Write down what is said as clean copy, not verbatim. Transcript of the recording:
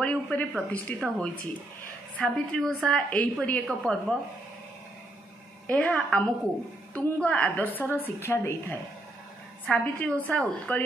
ଉପରେ ପ୍ରତିଷ୍ଠିତ ହୋଇଛି। ସାବିତ୍ରୀ ଓଷା ଏହିପରି ଏକ ପର୍ବ, ଏହା ଆମକୁ ତୁଙ୍ଗ ଆଦର୍ଶର ଶିକ୍ଷା ଦେଇଥାଏ। ସାବିତ୍ରୀ ଓଷା ଉତ୍କଳୀୟ।